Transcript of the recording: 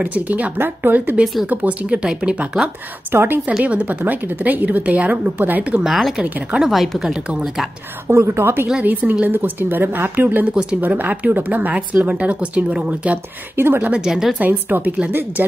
படிச்சிருக்கீங்க அப்படின்னா 12th பேஸ்ல இருக்க போஸ்டிங்க்கு ட்ரை பண்ணி பார்க்கலாம். ஸ்டார்டிங் சேலரி வந்து பார்த்தோம்னா கிட்டத்தட்ட 25,000 30,000க்கு மேலே கிடைக்கிறதுக்கான வாய்ப்புகள் இருக்கு உங்களுக்கு. உங்களுக்கு டாபிக்லாம் ரீசனிங்லேருந்து கொஸ்டின் வரும், ஆப்டிடியூட்லேருந்து கொஸ்டின் வரும். ஆப்டிடியூட் அப்படின்னா மேக்ஸ் ரிலவெண்டான கொஸ்டின் வரும் உங்களுக்கு. இது மட்டும் இல்லாமல் ஜென்ரல் சயின்ஸ் டாபிக்லேருந்து.